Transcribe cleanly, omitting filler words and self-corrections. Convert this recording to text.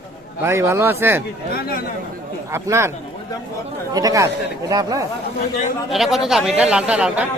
ভাই ভালো আছেন? আপনার এটা কার? এটা আপনার? এটা কত দাম? এটা লালটা, লালটা?